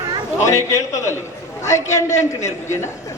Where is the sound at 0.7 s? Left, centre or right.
Left.